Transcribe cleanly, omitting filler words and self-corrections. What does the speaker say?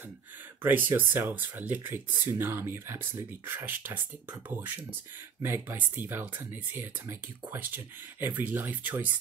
Brace yourselves for a literary tsunami of absolutely trashtastic proportions. Meg by Steve Alten is here to make you question every life choice.